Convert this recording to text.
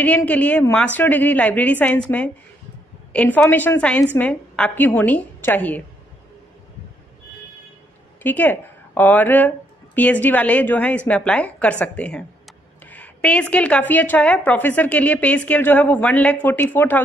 Librarian के लिए master degree library science में, इंफॉर्मेशन साइंस में आपकी होनी चाहिए, ठीक है। और पीएचडी वाले जो हैं इसमें अप्लाई कर सकते हैं। पे स्केल काफ़ी अच्छा है। प्रोफेसर के लिए पे स्केल जो है वो 1,44,000।